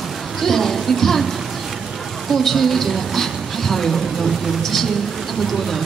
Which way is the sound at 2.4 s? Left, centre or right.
Centre.